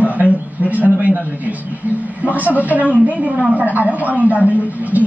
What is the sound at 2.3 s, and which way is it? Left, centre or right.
Speech, right.